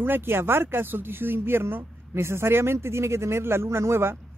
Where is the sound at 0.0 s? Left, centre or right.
Right.